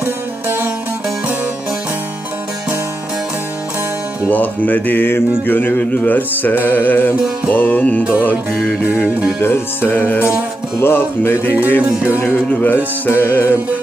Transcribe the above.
Kul Ahmet'im gönül versem, bağımda gülünü dersem. Kul Ahmet'im gönül versem.